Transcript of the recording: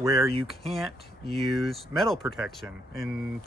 Where you can't use metal protection. In